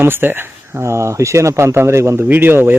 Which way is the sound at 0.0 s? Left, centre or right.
Right.